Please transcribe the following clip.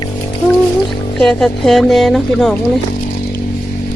แพ้คักแพ้แน่เนาะพี่น้องนี่